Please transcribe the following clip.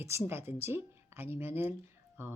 데친다든지 아니면은